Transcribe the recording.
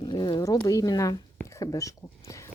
Робить именно хебешку.